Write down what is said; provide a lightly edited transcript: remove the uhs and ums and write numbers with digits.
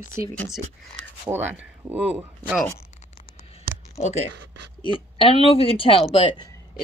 Let's see if you can see. Hold on. Whoa, no. Okay. I don't know if you can tell, but